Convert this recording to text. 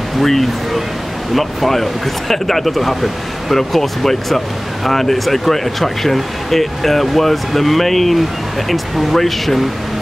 Breathe, not fire, because that doesn't happen, but of course wakes up, and it's a great attraction. It was the main inspiration.